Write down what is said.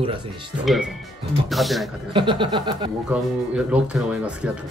浦選手と。福浦さん。勝てない勝てない。僕はもうロッテの応援が好きだった。